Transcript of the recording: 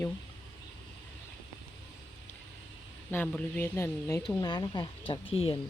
น้ำบริเวณนั้นในทุ่งนาเนาะค่ะ จากที่